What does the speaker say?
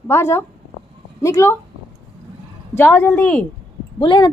बाहर जाओ, निकलो, जाओ जल्दी, बोले ना।